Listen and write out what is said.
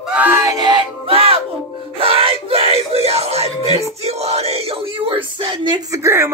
Hi, Mama! Hi, baby! Oh, I missed you on it. Yo, you were setting Instagram.